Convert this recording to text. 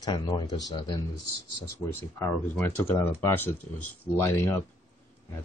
Kind of annoying because then it's wasting power, because when I took it out of the box, it was lighting up. I had